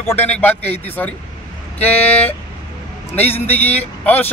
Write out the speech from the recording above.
कोटे ने एक बात कही थी, सॉरी, कि नई ज़िंदगी और।